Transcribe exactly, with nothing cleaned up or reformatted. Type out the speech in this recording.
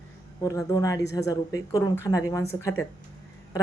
पूर्ण दोन अडीच हजार रुपये करून खाणारी माणसं खात्यात.